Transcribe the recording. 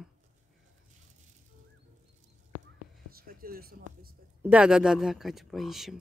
Хотела я сама поискать. Да, Катю поищем.